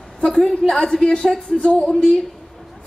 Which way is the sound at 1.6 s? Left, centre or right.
Left.